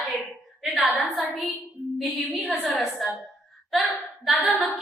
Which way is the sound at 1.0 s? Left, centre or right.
Centre.